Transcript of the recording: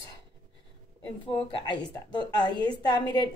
Enfoca, ahí está, miren.